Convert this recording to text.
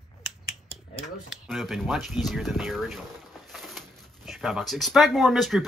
There goes. Open much easier than the original mystery pack box. Expect more mystery.